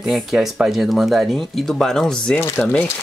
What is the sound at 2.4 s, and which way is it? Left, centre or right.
Speech, left.